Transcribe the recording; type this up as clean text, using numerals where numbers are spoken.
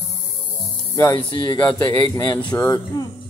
Yeah, you see you got the Eggman shirt.